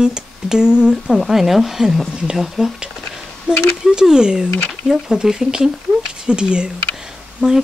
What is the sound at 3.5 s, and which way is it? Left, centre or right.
Speech, right.